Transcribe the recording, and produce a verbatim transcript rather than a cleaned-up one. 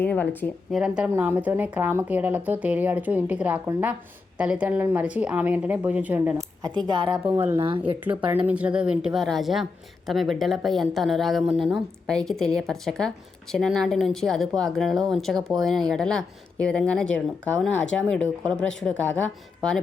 వలచి నిరంతరము ఆమెతోనే కామక్రీడలతో తేలియాడుచు ఇంటికి రాకుండా తల్లిదండ్రులను మరచి ఆమె ఇంటనే భుజించుచుండెను. అతి గారాబము వలన ఎట్లు పరిణమించినదో వింటివా రాజా! తమ బిడ్డలపై ఎంత అనురాగమున్నను పైకి తెలియపరచక చిన్ననాటి నుంచి అదుపు ఆజ్ఞలలో ఉంచకపోయిన యెడల ఈ విధంగానే జరుగును. కావున అజామిళుడు కులభ్రష్టుడు కాగా వాని.